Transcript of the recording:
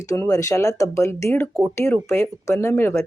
वर्षाला तब्बल 1.5 कोटी रुपये उत्पन्न मिळवत.